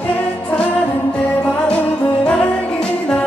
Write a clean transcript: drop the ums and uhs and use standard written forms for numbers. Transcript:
애타는 내 마음을 알기나.